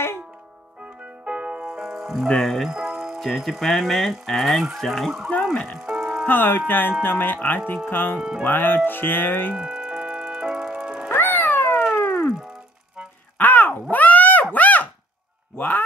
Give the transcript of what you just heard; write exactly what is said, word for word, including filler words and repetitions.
The Gingerbread Man and Giant Snowman. Hello, Giant Snowman. I think I'm Wild Cherry. Mm. Oh, wow, wow, wow.